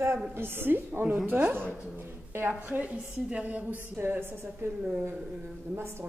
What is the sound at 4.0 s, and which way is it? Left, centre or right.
Speech, right.